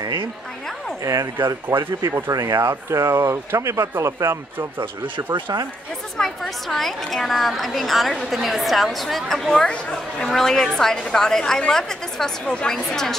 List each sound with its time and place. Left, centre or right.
1.0 s speech: right
6.1 s a woman's voice: centre
9.7 s a woman's voice: left